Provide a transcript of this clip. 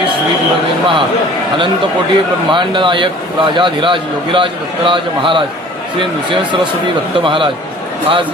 श्री गुरवे नमः. अनंत कोटी ब्रह्मांड नायक राजाधिराज योगीराज दत्तराज महाराज श्री नृसिंह सरस्वती दत्त महाराज आज.